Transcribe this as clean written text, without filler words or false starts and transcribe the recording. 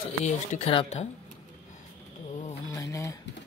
ये स्टिक ख़राब था तो मैंने।